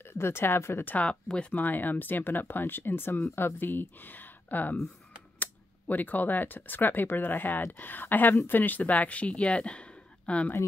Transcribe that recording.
the tab for the top with my Stampin' Up! Punch in some of the, what do you call that, scrap paper that I had. I haven't finished the back sheet yet. I need